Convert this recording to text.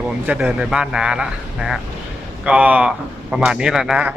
ผมจะเดินไปบ้านน้าละนะฮะ ก็ประมาณนี้แหละนะ